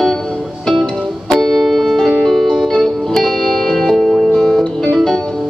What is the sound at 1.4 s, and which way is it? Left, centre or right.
Music, centre.